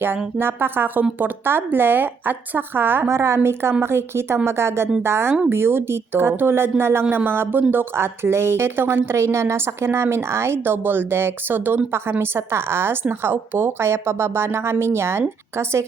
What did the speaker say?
Napaka-komportable at saka marami kang makikita magagandang view dito. Katulad na lang ng mga bundok at lake. Ito ang train na nasakyan namin ay double deck. So doon pa kami sa taas nakaupo, kaya pababa na kami niyan kasi.